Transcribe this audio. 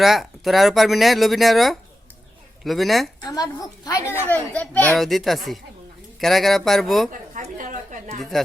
তোরা আরো পারবি না? লবি না? আরো লবি না? আমার বুক ফাইটে দেবেন। দাঁড়াও, দিতাছি। কেরা কেরা পারবো দিতাছি।